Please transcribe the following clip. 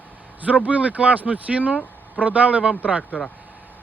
Зробили класну ціну, продали вам трактора.